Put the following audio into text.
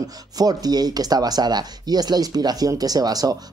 48 que está basada y es la inspiración que se basó.